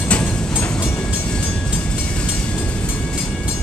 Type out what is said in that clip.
(no speech)